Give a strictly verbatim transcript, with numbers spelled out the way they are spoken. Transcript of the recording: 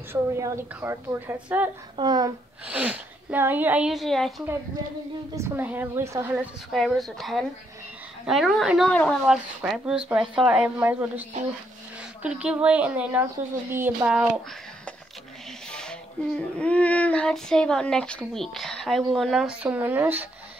Virtual reality cardboard headset. Um, now I, I usually, I think I'd rather do this when I have at least a hundred subscribers or ten. Now I don't, I know I don't have a lot of subscribers, but I thought I might as well just do a good giveaway, and the announcements will be about, mm, I'd say about next week. I will announce some winners.